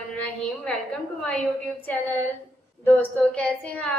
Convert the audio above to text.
Rahim. Welcome to my YouTube channel. दोस्तों, कैसे हैं?